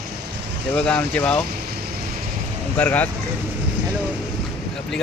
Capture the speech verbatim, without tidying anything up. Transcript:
हे बघा आमचे भाव ओंकार घाक. हॅलो. आपली.